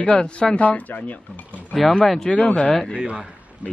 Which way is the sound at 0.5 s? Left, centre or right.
Left.